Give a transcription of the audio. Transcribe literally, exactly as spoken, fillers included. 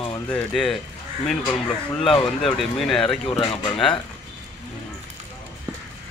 வந்து அப்படியே மீன் குழம்புல ஃபுல்லாக வந்து அப்படியே மீனை இறக்கி விட்றாங்க பாருங்கள்.